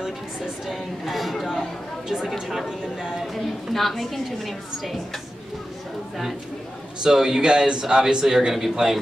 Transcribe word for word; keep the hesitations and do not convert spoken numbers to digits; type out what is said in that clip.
Really consistent and um, just like attacking the net. And not making too many mistakes. Is that So you guys obviously are going to be playing.